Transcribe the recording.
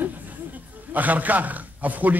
אחר כך הפכו.